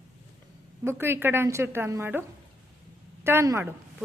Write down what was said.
Book ಈ ಕಡೆ ಒಂಚೂರು ಟರ್ನ್ ಮಾಡು, ಟರ್ನ್ ಮಾಡು.